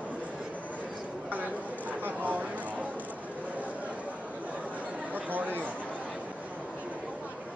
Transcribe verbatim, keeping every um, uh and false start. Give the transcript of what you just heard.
อะไร ป้าทอ ป้าทอเอง